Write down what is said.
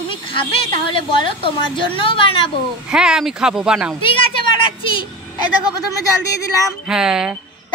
তুমি খাবে তাহলে বলো, তোমার জন্যও বানাবো। হ্যাঁ আমি খাবো, বানাও। ঠিক আছে বানাচ্ছি। এই দেখো প্রথমে জল দিয়ে দিলাম। হ্যাঁ।